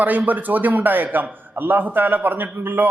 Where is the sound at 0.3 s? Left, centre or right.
Right.